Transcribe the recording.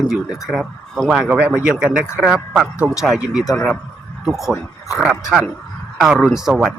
อยู่นะครับว่างๆก็แวะมาเยี่ยมกันนะครับ ปักธงชัยยินดีต้อนรับทุกคนครับท่านอรุณสวัสดิ์